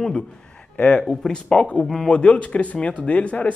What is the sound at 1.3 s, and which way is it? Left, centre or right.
Speech, left.